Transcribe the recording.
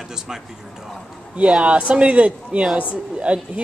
This might be your dog. Yeah, somebody that, you know, he.